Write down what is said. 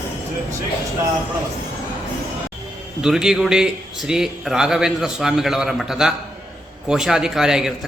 ಶ್ರೀಕೃಷ್ಣಾರ್ಪಣಮಸ್ತು. ದುರ್ಗಿಗುಡಿ ಶ್ರೀ ರಾಘವೇಂದ್ರ ಸ್ವಾಮಿಗಳವರ ಮಠದ ಕೋಶಾಧಿಕಾರಿಯಾಗಿರ್ತಕ್ಕಂಥ.